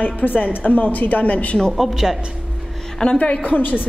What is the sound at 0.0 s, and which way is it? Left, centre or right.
A woman's voice, left.